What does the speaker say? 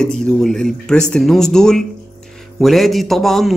دول ال bristle nose دول ولادي طبعا.